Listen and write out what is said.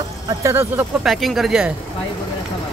अच्छा था, उसको सबको पैकिंग कर दिया है।